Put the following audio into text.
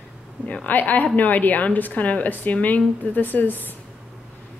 You know, I have no idea. I'm just kind of assuming that this is